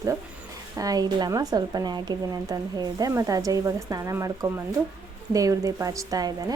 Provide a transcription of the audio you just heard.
ಇಲ್ಲಮ್ಮ, ಸ್ವಲ್ಪನೇ ಹಾಕಿದ್ದೀನಿ ಅಂತಂದು ಹೇಳಿದೆ. ಮತ್ತು ಅಜಯ್ ಇವಾಗ ಸ್ನಾನ ಮಾಡ್ಕೊಂಬಂದು ದೇವ್ರ ದೀಪ ಹಚ್ತಾ ಇದ್ದಾನೆ.